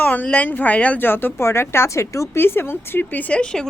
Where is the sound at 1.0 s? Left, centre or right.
Left.